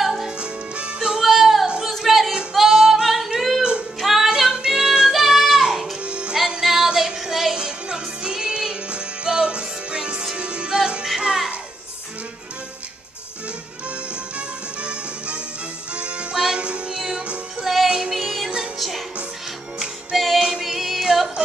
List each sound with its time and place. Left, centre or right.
0.0 s music: centre
0.4 s music: right
1.3 s music: centre
6.0 s music: right
6.6 s female singing: centre
7.2 s music: centre
7.5 s music: centre
13.8 s music: right
18.1 s music: centre
20.2 s music: centre